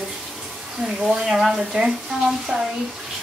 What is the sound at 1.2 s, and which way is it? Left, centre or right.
A woman's voice, centre.